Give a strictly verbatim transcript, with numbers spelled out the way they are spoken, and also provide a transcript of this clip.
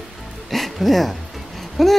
コナヤ、コナ。